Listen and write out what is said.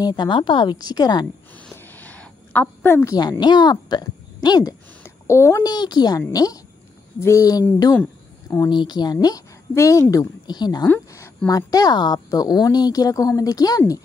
තමා පාවිච්චි කරන්නේ. අප්පම් කියන්නේ ආප්ප නේද? ඕනේ කියන්නේ වේන්ඩුම්. ඕනේ කියන්නේ වේන්ඩුම්. එහෙනම් මට ආප්ප ඕනේ කියලා කොහොමද කියන්නේ?